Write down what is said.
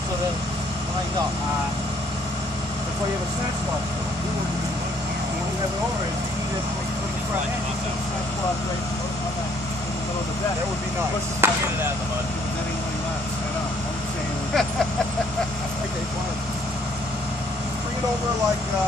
So that it's lined up. That's why you have a snatch block. When you have it over, you need to put the front end, you put the snatch block right on that, in the middle of the deck. That would be nice. I'll get it out of the mud. But that ain't what he wants. I know. I'm saying. Okay, fine. Bring it over like.